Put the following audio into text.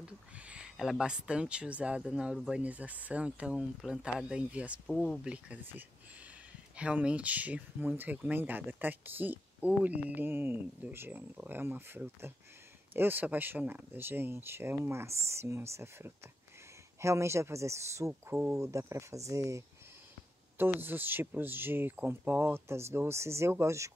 Ela é bastante usada na urbanização, então plantada em vias públicas e realmente muito recomendada. Tá aqui o lindo jambo, é uma fruta. Eu sou apaixonada, gente, é o máximo essa fruta. Realmente dá pra fazer suco, dá pra fazer todos os tipos de compotas, doces. Eu gosto de